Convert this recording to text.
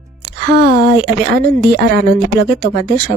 High, আমি আনন্দী আর আনন্দী ব্লগে তোমাদের।